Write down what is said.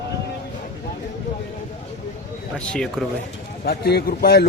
501 रुपये. 701 रुपये.